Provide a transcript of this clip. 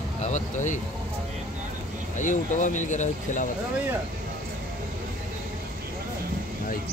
आवत तो ही। आइए, ऊँटवा मिल गया रहा, खिलावत। भाई।